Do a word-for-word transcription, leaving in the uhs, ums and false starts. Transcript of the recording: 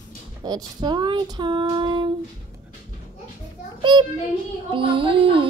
It's night time. Beep. Beep.